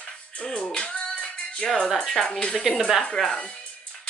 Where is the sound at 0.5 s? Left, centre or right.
Left.